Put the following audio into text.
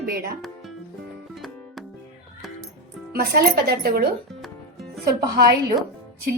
ಬೇಡ. ಮಸಾಲೆ ಪದಾರ್ಥಗಳು ಸ್ವಲ್ಪ ಆಯಿಲು, ಚಿಲ್ಲಿ.